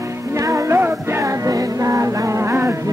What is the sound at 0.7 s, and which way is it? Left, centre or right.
Music, right.